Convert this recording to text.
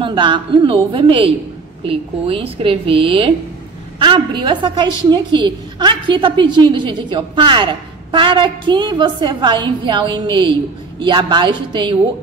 Mandar um novo e-mail. Clicou em escrever, abriu essa caixinha aqui. Aqui tá pedindo, gente, aqui, ó, para quem você vai enviar o e-mail. E abaixo tem o